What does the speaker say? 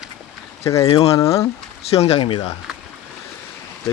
제가 애용하는 수영장입니다.